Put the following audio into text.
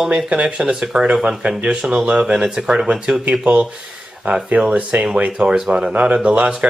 Soulmate connection is a card of unconditional love, and it's a card of when two people feel the same way towards one another. The last card